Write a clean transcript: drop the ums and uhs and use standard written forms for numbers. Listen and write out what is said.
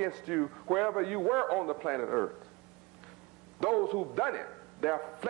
Against you wherever you were on the planet Earth. Those who've done it, their